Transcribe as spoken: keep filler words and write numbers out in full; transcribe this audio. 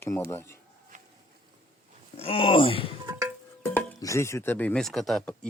Дати. Ой. Жизнь у тебе і миска та. І